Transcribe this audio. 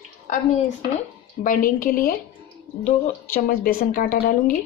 अब मैं इसमें बाइंडिंग के लिए 2 चम्मच बेसन का आटा डालूंगी।